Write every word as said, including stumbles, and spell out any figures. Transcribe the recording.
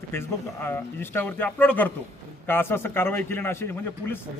Facebook, इंस्टावरती upload करतो का असं असं कारवाई केली ना अशी, म्हणजे पोलीस.